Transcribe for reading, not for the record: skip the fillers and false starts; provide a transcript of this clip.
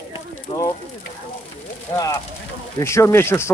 Еще меч ушел.